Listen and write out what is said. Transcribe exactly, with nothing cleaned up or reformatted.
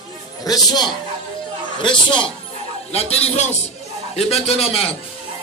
Reçois. Reçois la délivrance. Et maintenant même.